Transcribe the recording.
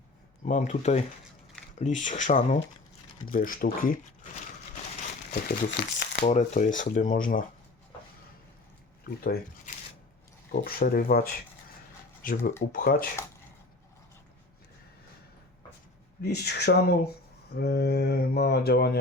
Mam tutaj liść chrzanu, dwie sztuki. Takie dosyć spore, to je sobie można tutaj poprzerywać, żeby upchać. Liść chrzanu ma działanie.